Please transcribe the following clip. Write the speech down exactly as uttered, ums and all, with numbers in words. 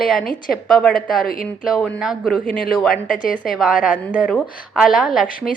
అని చెప్పబడతారు ఇంట్లో ఉన్న గృహిణులు, వంట చేసే వారందరూ. అలా లక్ష్మీ.